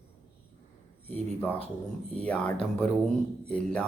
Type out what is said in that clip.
ഈ വിവാഹവും ഈ ആഡംബരവും എല്ലാം.